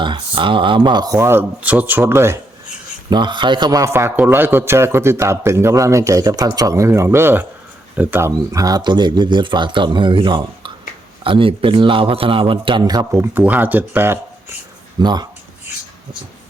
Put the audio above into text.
เอามาขอสดๆ เลยเนาะ ใครเข้ามาฝากกดไลค์ กดแชร์ กดติดตามเป็นกำลังใจกับทางช่องให้พี่น้องเด้อ ได้ตามหาตัวเลขเด็ดๆ ฝากต้อนให้พี่น้อง อันนี้เป็นลาวพัฒนาวันจันทร์ครับผม ปู่ 578 เนาะ